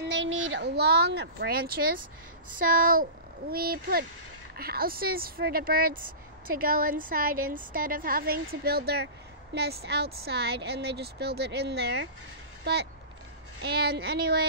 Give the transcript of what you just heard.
And they need long branches, so we put houses for the birds to go inside instead of having to build their nest outside, and they just build it in there. But, and anyway.